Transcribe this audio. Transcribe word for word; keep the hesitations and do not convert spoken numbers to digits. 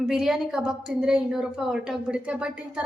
ಬಿರಿಯಾನಿ ಕಬಾಬ್ ತಿಂದರೆ ಇನ್ನೂರು ರೂಪಾಯಿ ಹೊರಟೋಗ್ಬಿಡುತ್ತೆ. ಬಟ್ ಈ ಥರ.